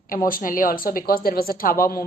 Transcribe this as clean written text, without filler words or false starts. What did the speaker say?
Emotionally also, because there was a tower moment.